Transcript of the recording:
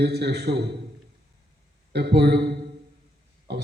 ശേഷവും എപ്പോഴും.